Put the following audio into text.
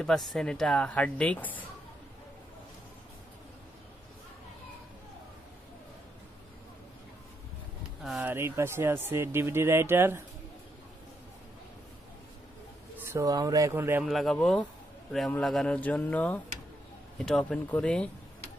পাচ্ছেন এটা hard disk. আর এই পাশে আছে DVD writer. So আমরা এখন র্যাম লাগাবো। র্যাম লাগানোর জন্য এটা ওপেন করে।